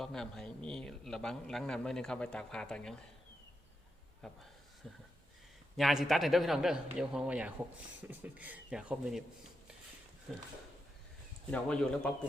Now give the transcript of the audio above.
ก๊อกน้ำให้มีระบังล้างน้ำไว้หนึงครับไว้ตากผ้าตากหยัง ครับ หญ้าสิตัดให้เด้อพี่น้องเด้อเดี๋ยวห้องว่าหญ้าหก หญ้าครบนิด พี่น้องว่าอยู่แล้วปรับปรุง